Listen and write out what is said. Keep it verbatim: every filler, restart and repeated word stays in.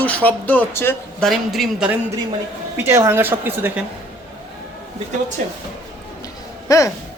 শব্দ হচ্ছে দারিম দ্রিম দারিম দ্রিম, মানে পিঠে ভাঙা সব কিছু দেখেন, দেখতে পাচ্ছেন? হ্যাঁ।